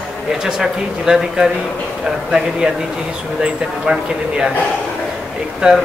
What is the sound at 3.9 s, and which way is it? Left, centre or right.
Speech, right.